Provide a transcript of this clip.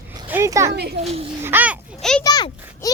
일단.